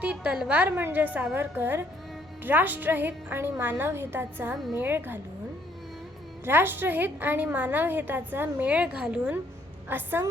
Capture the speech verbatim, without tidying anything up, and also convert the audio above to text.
ती तलवार म्हणजे सावरकर. राष्ट्रहित आणि मानवहिताचा मेळ घालून, राष्ट्रहित आणि मानवहिताचा मेळ घालून असंख्य.